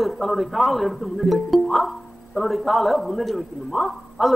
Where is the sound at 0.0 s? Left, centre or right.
Centre.